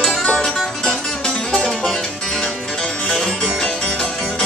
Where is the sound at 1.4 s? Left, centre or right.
Centre.